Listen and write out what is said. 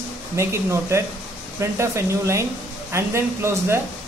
Make it noted, printf a new line and then close the